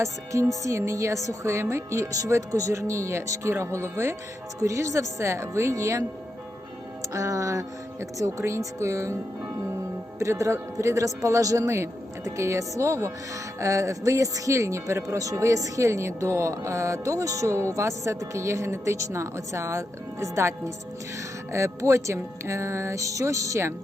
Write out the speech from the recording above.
Кінці не є сухими і швидко жирніє шкіра голови, скоріш за все, ви є, як це українською, предрасположены, таке є слово. Ви є схильні, перепрошую, ви є схильні до того, що у вас все-таки є генетична оця здатність. Потім, що ще?